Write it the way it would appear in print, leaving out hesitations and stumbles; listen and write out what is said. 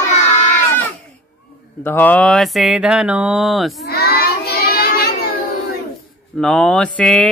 ध से धनुष, न से।